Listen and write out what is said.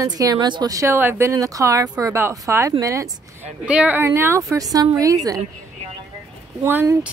Cameras will show I've been in the car for about 5 minutes. There are now, for some reason, 1,